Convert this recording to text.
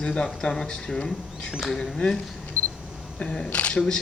De aktarmak istiyorum düşüncelerimi. Çalışan